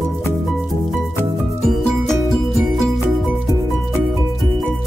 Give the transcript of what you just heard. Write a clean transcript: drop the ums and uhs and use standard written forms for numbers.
(no speech)